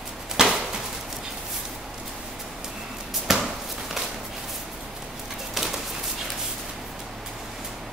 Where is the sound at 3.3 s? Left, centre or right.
Centre.